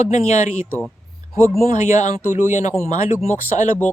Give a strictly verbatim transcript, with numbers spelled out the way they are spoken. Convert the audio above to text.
Nangyari ito, huwag mong hayaang tuluyan akong malugmok sa alabok.